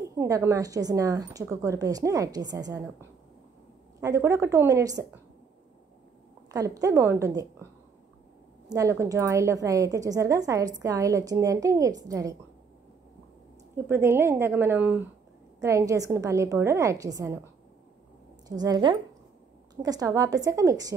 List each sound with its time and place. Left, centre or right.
0.1 s a woman's voice: centre
6.5 s a woman's voice: centre
8.7 s a woman's voice: centre
13.8 s a woman's voice: centre
18.6 s a woman's voice: centre